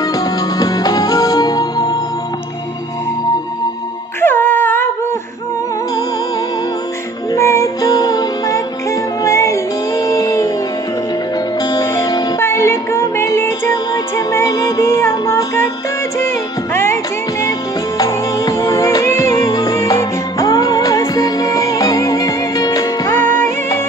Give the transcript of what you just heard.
ख्वाब हूँ मैं तो मखमली, पलकों में ले जा मुझे, मैंने दिया मौका तुझे अजनबी। होश में आए।